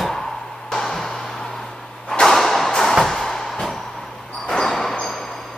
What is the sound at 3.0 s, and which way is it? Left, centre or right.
Music, centre.